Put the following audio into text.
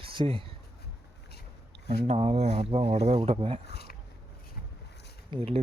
C ಹಣ್ಣು ಅರ್ಧ ಒಡೆದೇ ಬಿಟ್ಟದೆ. ಇರಲಿ.